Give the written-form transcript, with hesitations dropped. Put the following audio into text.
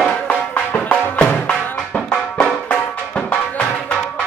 (no speech)